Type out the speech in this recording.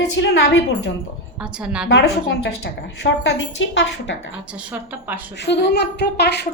ছিল নাভি পর্যন্ত। আচ্ছা, নাভি। 1250 টাকা। শর্টটা দিচ্ছি 500 টাকা। আচ্ছা, শর্টটা 500 টাকা। শুধুমাত্র 500।